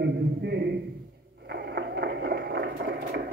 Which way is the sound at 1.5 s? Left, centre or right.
Right.